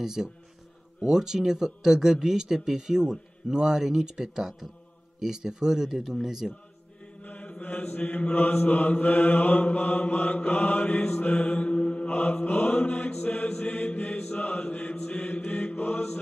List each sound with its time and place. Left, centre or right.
0.0 s speech: centre
7.2 s mantra: left
7.6 s mantra: left
11.3 s mantra: left
12.1 s mantra: left
12.9 s chant: left
13.7 s mantra: left